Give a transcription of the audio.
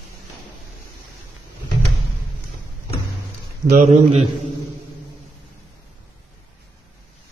Dar unde?